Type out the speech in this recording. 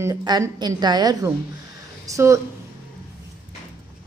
an entire room. So.